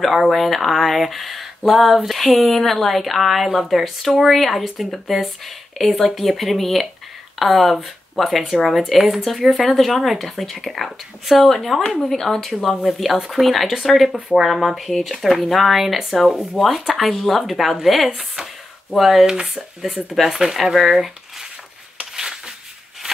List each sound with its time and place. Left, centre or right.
0.3 s speech: centre
12.8 s speech: centre
19.2 s speech: centre
22.1 s a sound: centre